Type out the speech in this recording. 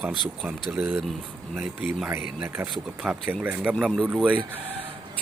ความสุขความเจริญในปีใหม่นะครับ สุขภาพแข็งแรงร่ำร่ำรวยๆ